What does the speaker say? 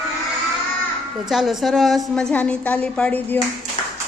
તો ચાલો, સરસ મજાની તાલી પાડી દ્યો.